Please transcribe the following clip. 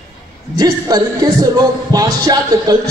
जिस तरीके से लोग पाश्चात्य कल्चर।